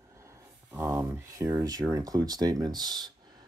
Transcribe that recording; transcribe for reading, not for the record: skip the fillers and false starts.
Here's your include statements.